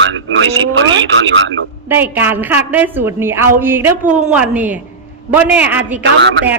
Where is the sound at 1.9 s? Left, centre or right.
Centre.